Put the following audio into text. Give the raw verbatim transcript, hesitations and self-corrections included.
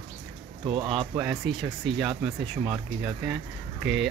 तो आप ऐसी शख्सियात में से शुमार की जाते हैं कि।